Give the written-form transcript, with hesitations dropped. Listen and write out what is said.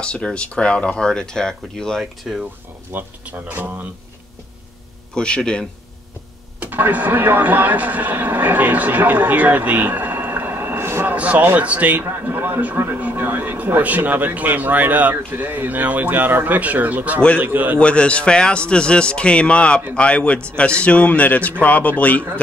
Capacitors crowd a heart attack. Would you like to? I'd love to turn it on. Push it in. 23-yard line. Okay, so you can hear the solid state portion of it came right up, and now we've got our picture. It looks really good. With as fast as this came up, I would assume that it's probably